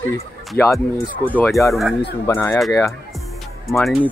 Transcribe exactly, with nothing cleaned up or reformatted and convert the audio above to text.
की याद में इसको दो हज़ार उन्नीस में बनाया गया है। माननीय।